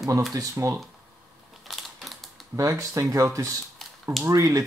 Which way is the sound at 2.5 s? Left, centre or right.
Right.